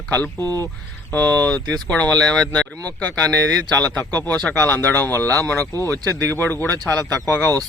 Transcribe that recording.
కలుపు తీసుకోవడం వల్ల ఏమవుతుంది, వరి మొక్కకు అనేది చాలా తక్కువ పోషకాలు అందడం వల్ల మనకు వచ్చే దిగుబడి కూడా చాలా తక్కువగా వస్తుంది.